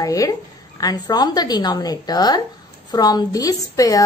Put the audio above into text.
And from the denominator, from this pair.